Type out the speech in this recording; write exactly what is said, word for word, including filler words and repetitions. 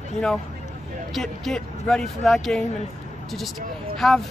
You know, get get ready for that game and to just have.